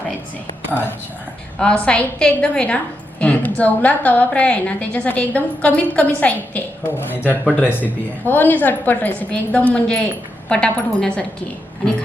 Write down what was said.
करायचं आहे. साहित्य एकदम आहे ना, एक जवला तवा फ्राय आहे ना, त्याच्यासाठी एकदम कमीत कमी साहित्य आहे. हो, आणि झटपट रेसिपी आहे. हो, आणि झटपट रेसिपी एकदम म्हणजे पटापट होण्यासारखी आहे आणि.